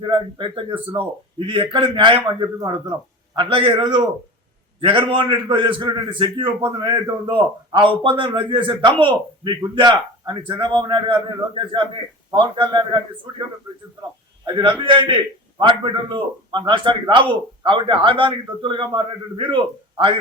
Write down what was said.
చేయడానికి ప్రయత్నం చేస్తున్నావు. ఇది ఎక్కడ న్యాయం అని చెప్పి మేము అడుగుతున్నాం. అట్లాగే ఈరోజు జగన్మోహన్ రెడ్డితో చేసుకున్నటువంటి సెక్కి ఒప్పందం ఏదైతే ఉందో ఆ ఒప్పందాన్ని రద్దు చేసే దమ్ము మీకుందా అని చంద్రబాబు నాయుడు గారిని, లోకేష్ గారిని, పవన్ కళ్యాణ్ గారిని సూటిగా మేము ప్రశ్నిస్తున్నాం. అది రద్దు చేయండి. స్మార్ట్ మీటర్లు మన రాష్ట్రానికి రావు. కాబట్టి ఆదానికి తొత్తులుగా మారినటువంటి మీరు అది.